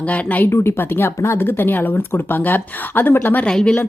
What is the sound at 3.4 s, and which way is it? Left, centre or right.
Speech, centre.